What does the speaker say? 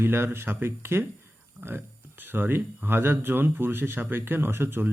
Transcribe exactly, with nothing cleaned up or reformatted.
মহিলার সাপেক্ষে, সরি, হাজার জন পুরুষের সাপেক্ষে নশো চল্লিশ।